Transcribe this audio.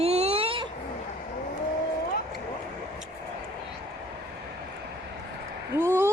โอ้